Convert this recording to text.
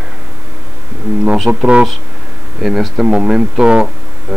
Nosotros en este momento.